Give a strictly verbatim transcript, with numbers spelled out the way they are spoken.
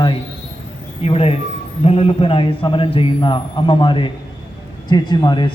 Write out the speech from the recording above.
ഇവിടെ നിലനിൽപ്പിനായി സമരം ചെയ്യുന്ന അമ്മമാരെ, ചേച്ചിമാരെ.